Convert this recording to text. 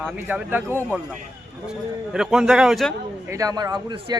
আমি জাভেদদাকেও বললাম। এটা কোন জায়গায় হয়েছে? এটা আমার আগুরসিয়া।